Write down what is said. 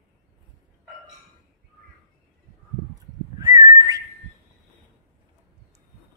(no speech)